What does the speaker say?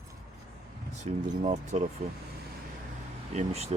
Silindirin alt tarafı yemişti.